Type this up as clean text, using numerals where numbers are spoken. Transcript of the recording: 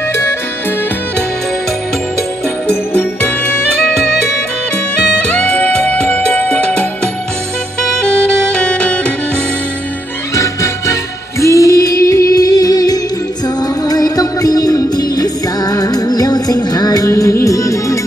雨在东边的山，又正下雨。